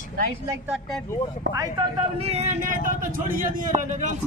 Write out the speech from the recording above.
Right like तो अट्टे। आइतो तब ली है, नहीं तो छोड़िए दिए रे।